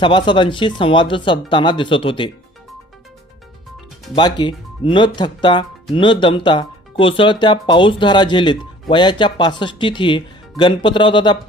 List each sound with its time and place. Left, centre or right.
0.0 s speech: centre
4.1 s speech: centre